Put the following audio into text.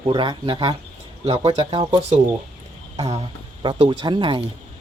ปุระนะคะ เราก็จะเข้าก็สู่ ประตูชั้นใน